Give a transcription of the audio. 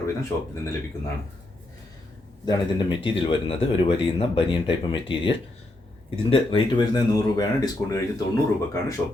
വീതം ഷോപ്പിൽ നിന്ന് ലഭിക്കുന്നതാണ്. ഇതാണ് ഇതിന്റെ മെറ്റീരിയൽ വരുന്നത്. ഒരു വലിയുന്ന ബനിയൻ ടൈപ്പ് മെറ്റീരിയൽ. ഇതിന്റെ റേറ്റ് വരുന്നത് 100 രൂപയാണ്. ഡിസ്കൗണ്ട് കഴിഞ്ഞ് 90 രൂപക്കാണ് ഷോപ്പിൽ.